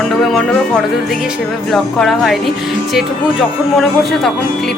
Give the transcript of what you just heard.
মণ্ডপে মণ্ডপে ফটো তুলতে গিয়ে সেভাবে ব্লগ করা হয়নি, যেটুকু যখন মনে পড়ছে তখন ক্লিপ।